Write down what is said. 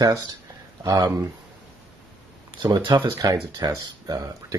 Test. Some of the toughest kinds of tests, particularly.